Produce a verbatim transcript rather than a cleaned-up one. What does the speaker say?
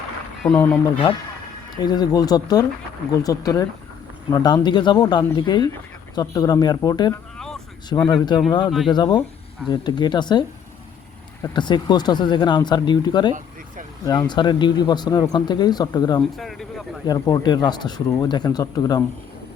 পনেরো নম্বর ঘাট। এই যে যে গোল চত্বর, গোল চত্বরের আমরা ডান দিকে যাব। ডান দিকেই চট্টগ্রাম এয়ারপোর্টের সীমানার ভিতরে আমরা ঢুকে যাব। যে একটা গেট আছে, একটা চেকপোস্ট আছে, যেখানে আনসার ডিউটি করে। ওই আনসারের ডিউটি পার্সনের ওখান থেকেই চট্টগ্রাম এয়ারপোর্টের রাস্তা শুরু। ওই দেখেন চট্টগ্রাম।